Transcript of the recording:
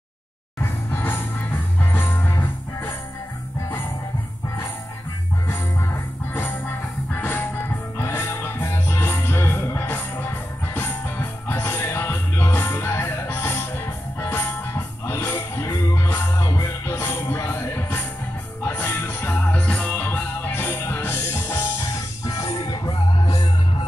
I am a passenger. I stay under glass. I look through my window so bright. I see the stars come out tonight. I see the bright and